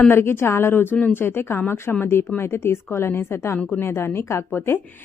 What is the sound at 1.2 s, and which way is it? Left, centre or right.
A woman's voice, left.